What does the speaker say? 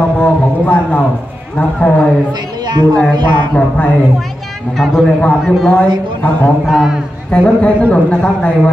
ของหมู่บ้านเรานะคอยดูแลความปลอดภัยนะครับดูแลความเรียบร้อยครับของทางใช้รถใช้ถนนนะครับใน